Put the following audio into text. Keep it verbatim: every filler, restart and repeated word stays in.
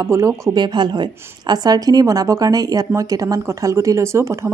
খাবলৈও খুবেই ভাল হয়। আচাৰখিনি বনাবৰ কাৰণে ইয়াত মই কেইটামান কঁঠাল গুটি লৈছোঁ। প্ৰথম।